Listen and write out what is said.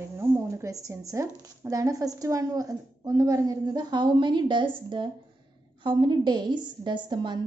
മൂന്ന് ക്വസ്റ്റ്യൻസ്. അതാണ് first one ഒന്ന് പറഞ്ഞിരുന്നത്, how many days does the month